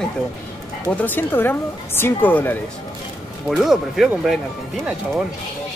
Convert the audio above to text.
Esto, 400 gramos, 5 dólares. Boludo, prefiero comprar en Argentina, chabón.